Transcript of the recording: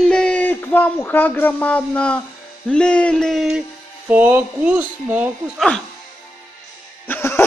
Леле, каква муха грамадна! Леле, фокус, мокус. А!